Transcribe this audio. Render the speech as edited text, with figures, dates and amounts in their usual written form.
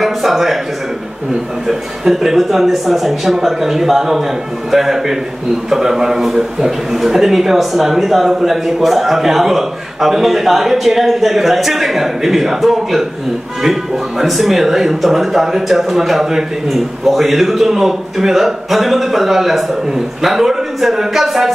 సరదా యాక్ట్ చేశానండి అంతే. ప్రభుత్వం అందిస్తున్న సంక్షేమ పథకాలన్నీ బాగానే ఉన్నాయి అనుకుంటున్నాను. హ్యాపీ అండి, అంత బ్రహ్మాండంగా ఉంది. అయితే మీపై వస్తున్న అవినీతి ఆరోపణలన్నీ కూడా మిమ్మల్ని టార్గెట్ చేయడానికి జరిగే ఖచ్చితంగా అండి. మీరు అర్థం అవ్వట్లేదు. ఒక మనిషి మీద ఇంతమంది టార్గెట్ చేస్తున్నారంటే అర్థం ఏంటి? ఒక ఎదుగుతున్న వ్యక్తి మీద 10 మంది 10 రాళ్ళు వేస్తారు. నన్ను ఓడిపించారు ఇంకా.